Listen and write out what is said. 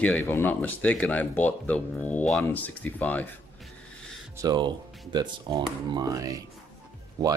Here, if I'm not mistaken, I bought the 165. So that's on my.